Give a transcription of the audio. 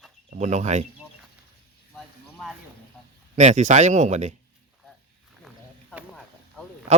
ตำบลหนองไฮ เนี่ยสีซ้ายยังม่วงบัดนี้ เอาเลย